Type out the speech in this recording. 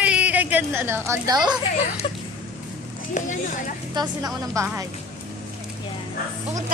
Ay, ganda, ano, daw? Ito, sinaunang bahay. Yan. Pupunta.